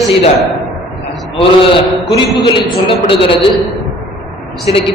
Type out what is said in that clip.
செய்தார். ஒரு குறிப்புகளில் சொல்லப்படுகிறது, சில.